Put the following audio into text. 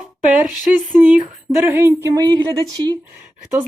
Перший сніг, дорогенькі мої глядачі. Хто